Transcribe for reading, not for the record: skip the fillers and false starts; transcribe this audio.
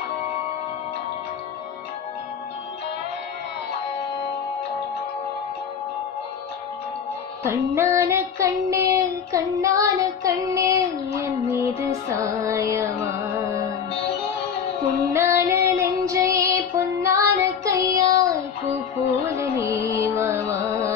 கண்ணான கண்ணே கண்ணான கண்ணே என் மீது சாயவா, புண்ணான நெஞ்சை பொன்னான கையால் பூ போல நீவவா.